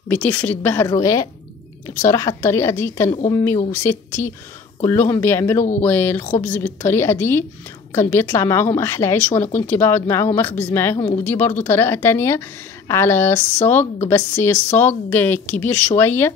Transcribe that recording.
بتفرد بها الرقاق. بصراحة الطريقة دي كان أمي وستي كلهم بيعملوا الخبز بالطريقة دي، وكان بيطلع معاهم أحلى عيش، وأنا كنت بقعد معاهم أخبز معاهم. ودي برضو طريقة تانية على الصاج، بس الصاج كبير شوية.